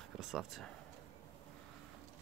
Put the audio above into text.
Красавцы.